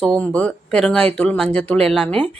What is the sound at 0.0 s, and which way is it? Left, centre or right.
Speech, centre.